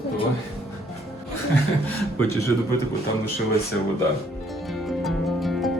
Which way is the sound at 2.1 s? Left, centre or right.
Left.